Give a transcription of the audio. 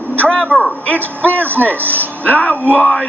Trevor, it's business. That wide